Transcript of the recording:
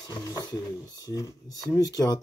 Simus qui.